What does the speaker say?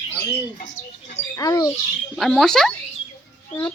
আমি। আর মশা?